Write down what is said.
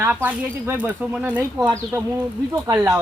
ના પાડીએ કે ભાઈ 200 મને નહીં પોહાતું તો હું બીજો કર લાવ.